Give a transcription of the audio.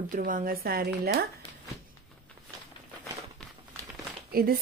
கொடுத்துருவாங்க சாரியில். இது.